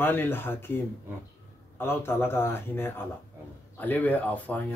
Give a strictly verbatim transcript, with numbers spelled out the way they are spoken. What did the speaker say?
Anil Hakim, Ala taala ka hinɛ a la, ale bɛ a fɔ an.